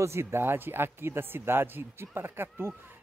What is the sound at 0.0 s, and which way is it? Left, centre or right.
A man's voice, right.